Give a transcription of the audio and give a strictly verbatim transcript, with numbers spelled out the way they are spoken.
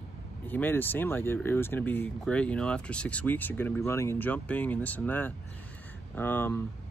He made it seem like it, it was gonna be great, you know, after six weeks, you're gonna be running and jumping and this and that. Um,